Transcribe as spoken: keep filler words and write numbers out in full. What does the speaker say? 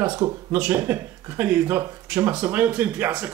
Piasku, no czy, kochani, no, przy masowaniu tym piasek.